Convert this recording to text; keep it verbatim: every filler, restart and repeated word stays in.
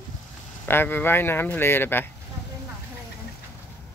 ไปไปว่ายน้ำทะเลเลยไป ไปเป็นหมาทะเลกัน